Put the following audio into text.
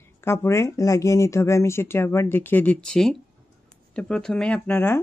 কাপড়ে লাগিয়ে নিতে হবে। আমি সেটি আবার দেখিয়ে দিচ্ছি। তো প্রথমে আপনারা